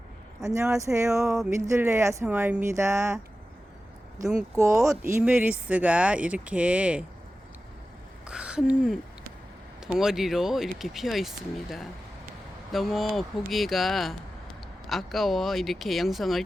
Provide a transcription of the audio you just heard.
안녕하세요. 민들레 야생화입니다. 눈꽃 이메리스가 이렇게 큰 덩어리로 이렇게 피어 있습니다. 너무 보기가 아까워 이렇게 영상을.